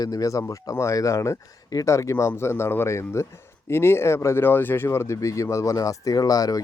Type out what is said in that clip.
എന്നിവയെ സമ്പുഷ്ടമായതാണ് ഈ ടർക്കി മാംസം എന്നാണ് പറയുന്നത്. ഇനി പ്രതിരോധശേഷി വർദ്ധിപ്പിക്കും, അതുപോലെ അസ്ഥികളുടെ ആരോഗ്യം.